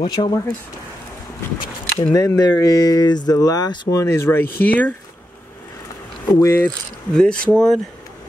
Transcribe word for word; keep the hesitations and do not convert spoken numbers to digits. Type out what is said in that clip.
Watch out, Marcus. And then there is the last one is right here with this one.